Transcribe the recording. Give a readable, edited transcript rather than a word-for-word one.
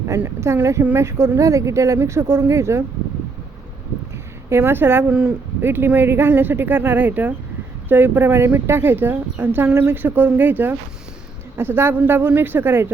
आणि चांगलं असं मॅश करून झालं की त्याला मिक्स करून घ्यायचं. हे मसाला आपण इडलीमध्ये घालण्यासाठी करणार आहे. तर चवीप्रमाणे मीठ टाकायचं आणि चांगलं मिक्स करून घ्यायचं. असं दाबून दाबून मिक्स करायचं.